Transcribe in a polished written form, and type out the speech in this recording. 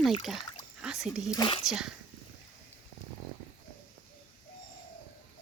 নাইকা আছে দেখি বাচ্চা।